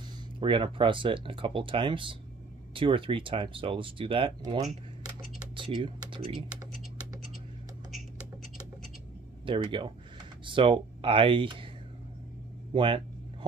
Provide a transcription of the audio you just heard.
We're gonna press it a couple times, 2 or 3 times. So let's do that. 1, 2, 3. There we go. So I went